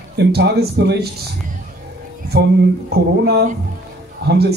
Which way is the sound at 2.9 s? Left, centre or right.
Right.